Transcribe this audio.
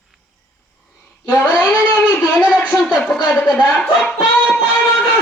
ఎవరైనా మీ దీన లక్ష్యం తప్పు కాదు కదా.